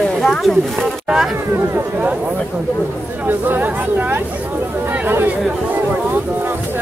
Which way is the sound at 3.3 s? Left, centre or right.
Right.